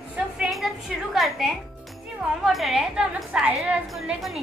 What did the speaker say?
So friends, अब शुरू करते हैं। ये वार्म वाटर है तो हम लोग सारे रसगुल्ले को।